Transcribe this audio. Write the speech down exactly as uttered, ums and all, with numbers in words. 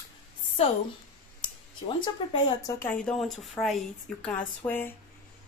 So if you want to prepare your turkey and you don't want to fry it, you can as well.